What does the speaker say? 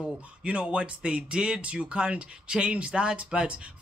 You know what they did, you can't change that, but.